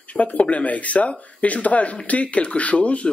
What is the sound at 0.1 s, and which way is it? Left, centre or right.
Speech, left.